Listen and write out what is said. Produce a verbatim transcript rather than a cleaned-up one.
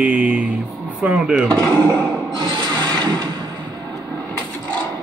We found him.